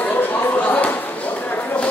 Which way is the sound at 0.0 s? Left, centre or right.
Left.